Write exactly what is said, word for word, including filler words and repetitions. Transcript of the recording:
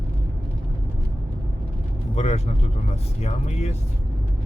Обережно, тут у нас ями є.